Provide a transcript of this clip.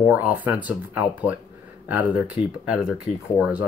More offensive output out of their key core. As